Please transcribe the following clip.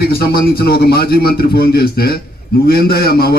సంబంధించిన ఒక మాజీ మంత్రి ఫోన్ చేస్తే, నువ్వేందయ్యా మా